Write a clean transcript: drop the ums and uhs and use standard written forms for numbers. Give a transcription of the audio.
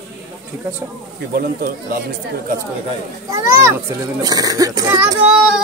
ঠিক আছে। কি বলেন তো, রাজমিস্ত্রি করে কাজ করে খায়, আমার ছেলে মেয়ে।